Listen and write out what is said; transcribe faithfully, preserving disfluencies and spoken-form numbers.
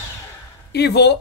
E vou.